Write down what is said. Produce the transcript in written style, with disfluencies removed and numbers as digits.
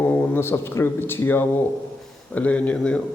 ഒന്ന് സബ്സ്ക്രൈബ് ചെയ്യാവോ, അല്ലെ എന്നെ ഒന്ന്.